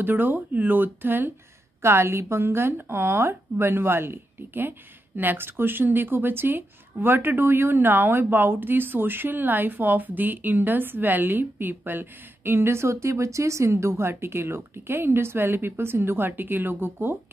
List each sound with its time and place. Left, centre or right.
0.0 s speech: right
1.8 s a woman's voice: right
2.4 s speech: right
13.7 s speech: right